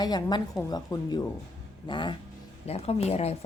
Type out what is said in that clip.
ยังมั่นคงกับคุณอยู่นะ แล้วเขามีอะไร